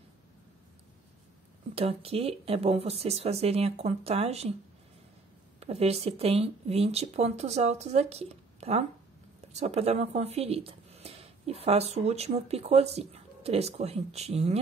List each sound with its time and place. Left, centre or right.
1.8 s speech: right
5.6 s speech: right